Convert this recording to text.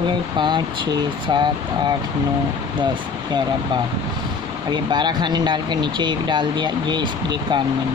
5 6 7 8 9 10 11 12। अब ये 12 खाने डाल कर नीचे एक डाल दिया, ये इसके कान बन।